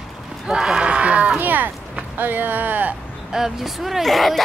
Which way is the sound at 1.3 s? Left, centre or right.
Right.